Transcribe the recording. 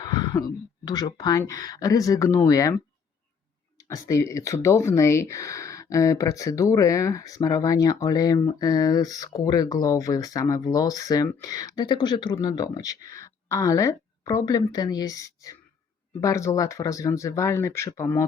Dużo pań rezygnuje z tej cudownej procedury smarowania olejem skóry głowy, same włosy, dlatego że trudno domyć. Ale problem ten jest bardzo łatwo rozwiązywalny przy pomocy.